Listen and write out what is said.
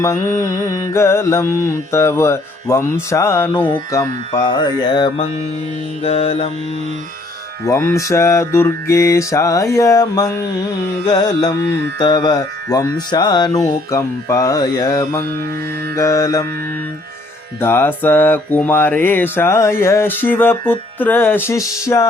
ಮಂಗಲಂ ತವ ವಂಶಾನುಕಂಪಾಯ ಮಂಗಲಂ. ವಂಶದುರ್ಗೇಶಾಯ ಮಂಗಲಂ ತವ ವಂಶಾನುಕಂಪಾಯ ಮಂಗಲಂ. ದಾಸಕುಮಾರೇಶಾಯ ಶಿವಪುತ್ರ ಶಿಷ್ಯಾಯ.